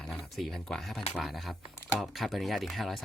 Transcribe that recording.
นะครับ4,000 กว่า 5,000 กว่านะครับ ก็ค่าใบอนุญาตอีก